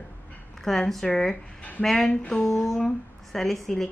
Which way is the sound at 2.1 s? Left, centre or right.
Left.